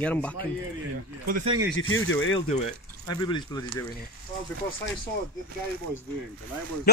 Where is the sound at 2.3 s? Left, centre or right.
Centre.